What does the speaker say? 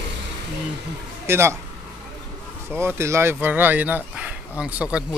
Kinah saw ti lai varai ina ang saw kan hmu.